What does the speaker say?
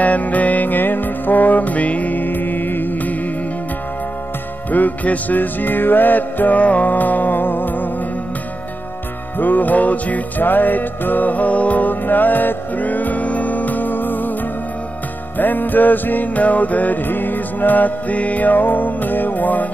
Standing in for me? Who kisses you at dawn? Who holds you tight the whole night through? And does he know that he's not the only one?